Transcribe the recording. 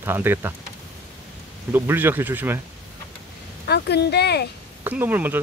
다 안 되겠다. 너 물리지 않게 조심해. 아, 근데 큰 놈을 먼저.